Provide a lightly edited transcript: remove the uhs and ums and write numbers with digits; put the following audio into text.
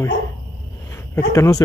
A quitarnos.